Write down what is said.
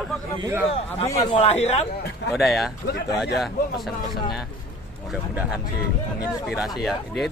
Kapan mau lahiran? Udah ya, gitu aja pesan-pesannya. Mudah-mudahan sih menginspirasi ya. Dia.